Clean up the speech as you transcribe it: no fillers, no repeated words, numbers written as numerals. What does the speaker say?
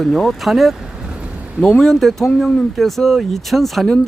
탄핵 노무현 대통령님께서 2004년도.